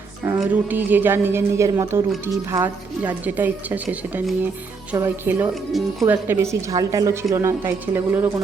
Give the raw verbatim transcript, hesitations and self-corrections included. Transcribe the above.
রুটি যে যার নিজের নিজের মতো রুটি ভাত, যার যেটা ইচ্ছা সে সেটা নিয়ে সবাই খেলো। খুব একটা বেশি ঝাল টালও ছিল না, তাই ছেলেগুলোরও কোনো।